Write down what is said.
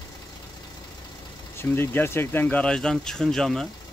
Şimdi gerçekten garajdan çıkınca mı?